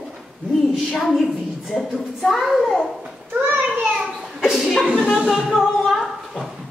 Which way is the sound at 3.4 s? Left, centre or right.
Right.